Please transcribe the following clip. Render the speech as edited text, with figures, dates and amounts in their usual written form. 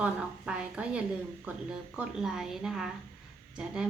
ก่อนออกไปก็อย่าลืมกด love กดไลค์นะคะ จะได้